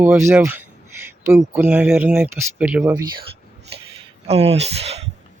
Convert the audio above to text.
Взяв пилку, мабуть, і поспилював їх. Ось.